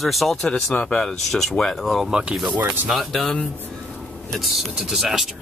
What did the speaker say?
They're salted, it's not bad, it's just wet, a little mucky, but where it's not done, it's a disaster.